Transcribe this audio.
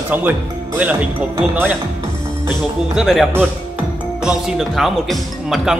60, có nghĩa là hình hộp vuông đó nhá. Hình hộp vuông rất là đẹp luôn. Các bác xin được tháo một cái mặt căng.